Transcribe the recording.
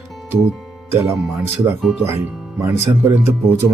तो त्याला माणसं दाखवतो आहे. माणसांपर्यंत पोहोचवण्याचा.